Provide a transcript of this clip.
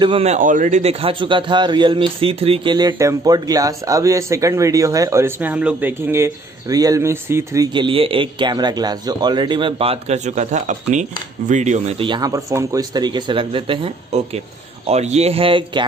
में मैं ऑलरेडी दिखा चुका था Realme C3 के लिए टेम्पर्ड ग्लास। अब ये सेकंड वीडियो है और इसमें हम लोग देखेंगे Realme C3 के लिए एक कैमरा ग्लास, जो ऑलरेडी मैं बात कर चुका था अपनी वीडियो में। तो यहाँ पर फ़ोन को इस तरीके से रख देते हैं, ओके। और ये है।